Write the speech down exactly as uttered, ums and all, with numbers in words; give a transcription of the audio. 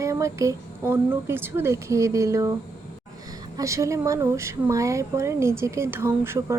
আমাকে অন্য কিছু দেখিয়ে দিল। আসলে মানুষ মায়ায় পড়ে নিজেকে ধ্বংস।